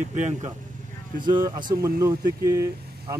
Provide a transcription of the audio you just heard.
प्रियांका, तिचं असं म्हणणं होतं की.